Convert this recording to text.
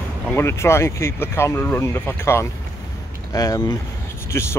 I'm going to try and keep the camera running if I can, just so